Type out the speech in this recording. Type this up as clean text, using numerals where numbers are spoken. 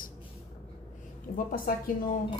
Eu vou passar aqui no